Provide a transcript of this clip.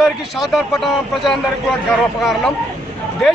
షాద్నగర్ పట్టణ ప్రజలందరికీ కూడా గర్వకారణం.